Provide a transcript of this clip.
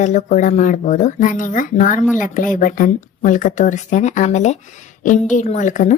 ಅಲ್ಲೂ ಕೂಡ ಮಾಡ್ಬೋದು. ನಾನೀಗ normal apply button ಮೂಲಕ ತೋರಿಸ್ತೇನೆ, ಆಮೇಲೆ ಇಂಡೀಡ್ ಮೂಲಕನೂ.